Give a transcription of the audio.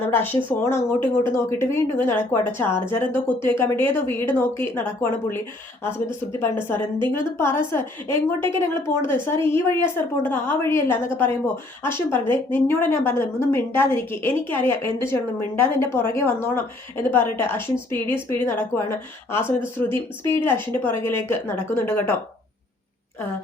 നമ്മുടെ അശ്വിൻ ഫോൺ അങ്ങോട്ടും ഇങ്ങോട്ടും നോക്കിയിട്ട് വീണ്ടും ഇങ്ങനെ നടക്കുവാട്ടോ. ചാർജർ എന്തോ കുത്തിവെക്കാൻ വേണ്ടി ഏതോ വീട് നോക്കി നടക്കുവാണ് പുള്ളി. ആ സമയത്ത് ശ്രുതി പറഞ്ഞിട്ട്, സാർ എന്തെങ്കിലും ഒന്ന് പറ സാർ, എങ്ങോട്ടേക്കാണ് ഞങ്ങൾ പോണത് സാർ? ഈ വഴിയാ സാർ പോകേണ്ടത്, ആ വഴിയല്ല എന്നൊക്കെ പറയുമ്പോൾ അശ്വിൻ പറഞ്ഞത്, നിന്നോടാ ഞാൻ പറഞ്ഞത്, ഒന്നും മിണ്ടാതിരിക്കുക, എനിക്കറിയാം എന്ത് ചെയ്യണം, മിണ്ടാതെ എന്റെ പുറകെ വന്നോണം എന്ന് പറഞ്ഞിട്ട് അശ്വിൻ സ്പീഡി സ്പീഡി നടക്കുവാണ്. ആ സമയത്ത് ശ്രുതി സ്പീഡിൽ അശ്വിന്റെ പുറകിലേക്ക് നടക്കുന്നുണ്ട് കേട്ടോ.